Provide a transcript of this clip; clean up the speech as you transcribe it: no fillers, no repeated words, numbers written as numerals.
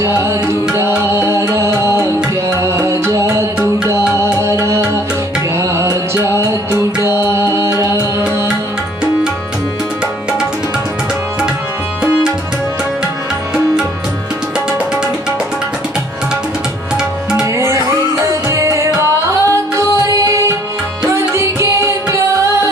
जादू डारा, क्या जादू डारा, क्या जादू डारा। नैन देवा तोरे।